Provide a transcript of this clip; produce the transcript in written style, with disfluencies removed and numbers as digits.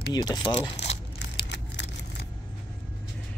Beautiful.